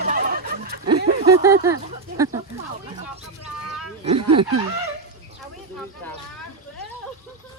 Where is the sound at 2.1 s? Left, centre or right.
Centre.